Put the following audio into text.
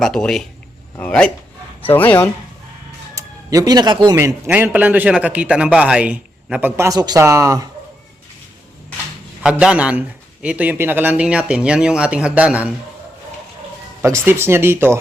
Lavatory. Alright. So ngayon, yung pinaka-comment, ngayon pa lang daw siya nakakita ng bahay na pagpasok sa hagdanan, ito yung pinaka-landing natin, yan yung ating hagdanan. Pag steps niya dito,